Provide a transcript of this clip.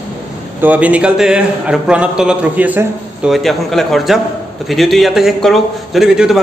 তো अभी निकलते हैं আৰু প্ৰণৱ তলত ৰখি আছে। তো এতিয়া সোনকালে ঘৰ যাওঁ। তো ভিডিঅ'টো ইয়াতে শেষ কৰোঁ। যদি ভিডিঅ'টো ভাল।